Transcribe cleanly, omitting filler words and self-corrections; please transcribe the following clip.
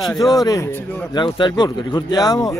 Vincitore della Coppa del Borgo, ricordiamo.